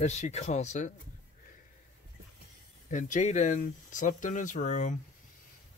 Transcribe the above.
As she calls it. And Jaden slept in his room.